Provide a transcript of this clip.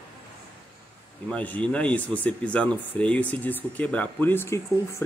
Imagina isso, você pisar no freio e esse disco quebrar. Por isso que com o freio